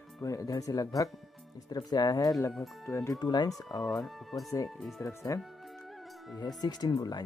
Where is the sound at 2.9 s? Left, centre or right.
Left.